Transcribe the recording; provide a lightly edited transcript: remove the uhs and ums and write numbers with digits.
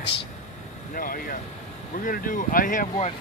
No, yeah. We're going to do, I have one.